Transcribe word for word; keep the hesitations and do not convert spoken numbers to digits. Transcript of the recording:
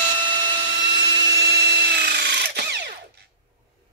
(no speech)